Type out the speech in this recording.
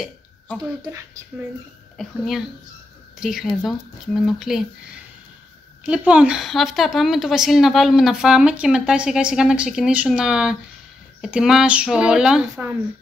Στο λουτράκι μένει. Έχω μια τρίχα εδώ και με ενοχλεί. Λοιπόν, αυτά, πάμε το Βασίλη να βάλουμε να φάμε και μετά σιγά σιγά να ξεκινήσω να ετοιμάσω όλα. Να φάμε.